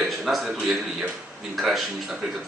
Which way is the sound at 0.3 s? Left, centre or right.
Centre.